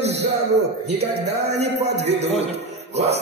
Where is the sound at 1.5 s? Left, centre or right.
Right.